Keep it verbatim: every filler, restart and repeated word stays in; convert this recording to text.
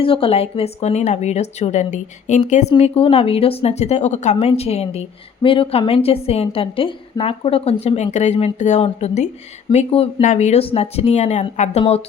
ఒక లైక్ వేసుకొని నా వీడియోస్ చూడండి. ఇన్ కేస్ మీకు నా వీడియోస్ నచ్చితే ఒక కమెంట్ చేయండి. మీరు కమెంట్ చేస్తే ఏంటంటే నాకు కూడా కొంచెం ఎంకరేజ్మెంట్గా ఉంటుంది. మీకు నా వీడియోస్ నచ్చినాయి అని అర్థమవుతుంది.